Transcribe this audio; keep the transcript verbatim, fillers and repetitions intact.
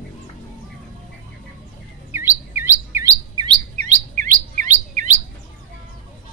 (no speech)